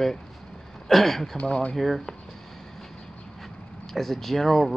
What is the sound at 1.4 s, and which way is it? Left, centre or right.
Speech, left.